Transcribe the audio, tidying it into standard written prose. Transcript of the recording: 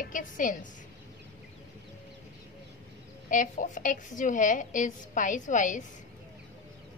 कि since f of x जो है is piecewise.